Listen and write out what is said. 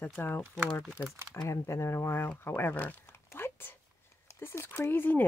That's out for because I haven't been there in a while. However, what? This is craziness.